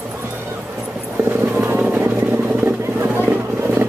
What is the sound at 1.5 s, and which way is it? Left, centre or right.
Vehicle, right.